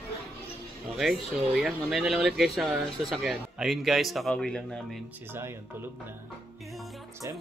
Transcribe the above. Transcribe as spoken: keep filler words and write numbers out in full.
Okay, so yeah, mamaya na lang ulit guys sa sasakyan. Ayun guys, kakauwi lang namin. Si Zion, tulog na. Ayan.